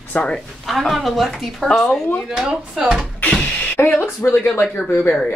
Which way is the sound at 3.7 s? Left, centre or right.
Left.